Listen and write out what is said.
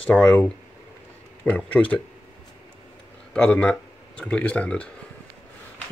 Style, well, joystick. But other than that, it's completely standard.